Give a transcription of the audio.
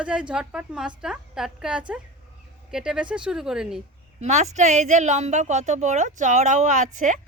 যাই ঝটপট মাছটা টাটকা আছে, কেটে বেছে শুরু করে নিই। মাছটা এই যে লম্বা কত বড়, চওড়াও আছে।